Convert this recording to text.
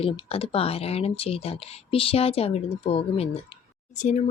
അത് പാരായണം ചെയ്താൽ പിശാച് അവിടുന്ന് പോകുമെന്ന്.